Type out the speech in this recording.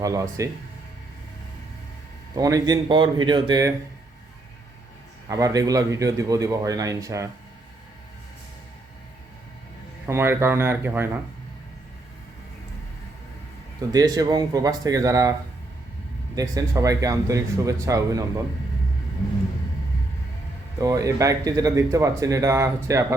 ভালো আছি। তো অনেকদিন পর ভিডিওতে আবার রেগুলার ভিডিও দিব দিব হয় না, সময়ের কারণে আর কি হয় না। তো দেশ এবং প্রবাস থেকে যারা দেখছেন সবাইকে আন্তরিক শুভেচ্ছা অভিনন্দন। তো এই বাইকটি যেটা দেখতে পাচ্ছেন এটা হচ্ছে।